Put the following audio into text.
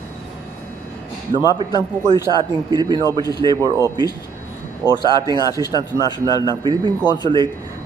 Lumapit lang po kayo sa ating Philippine Overseas Labor Office o sa ating Assistant National ng Philippine Consulate.